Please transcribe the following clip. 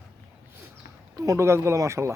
Tomato গাছগুলো মাশাল্লাহ।